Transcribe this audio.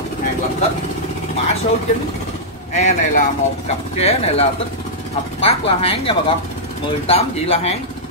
Hàng làm tích. Mã số 9 E này là một cặp ké này là tích thập bát La Hán nha bà con, 18 vị La Hán.